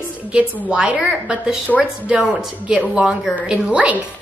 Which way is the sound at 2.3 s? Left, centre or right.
Centre.